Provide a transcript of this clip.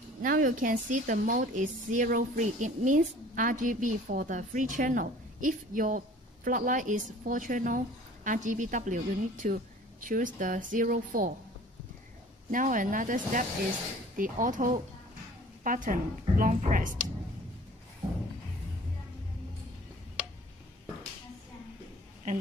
Now you can see the mode is 03. It means RGB for the 3 channel. If your floodlight is 4 channel RGBW, you need to choose the 04. Now another step is the auto button long pressed. And